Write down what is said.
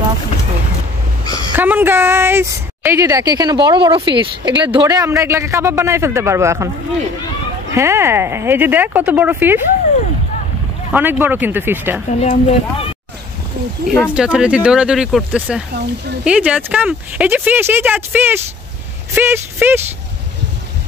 Come on guys. এই যে দেখ এখানে বড় বড় ফিশ, এগুলো ধরে আমরা এগুলাকে কাবাব বানায় ফেলতে পারবো এখন। হ্যাঁ এই যে দেখ কত বড় ফিশ, অনেক বড় কিন্তু ফিশটা। তাহলে আমরা যথারীতি দৌড়াদৌড়ি করতেছে। এই জাজ কাম, এই যে ফিশ, এই জাজ fish fish fish.